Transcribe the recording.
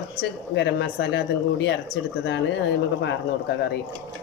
കുറച്ച് ഗരം മസാല അതും കൂടി അരച്ചെടുത്തതാണ്. അത് നമുക്ക് പാർന്ന് കൊടുക്കാം കറി.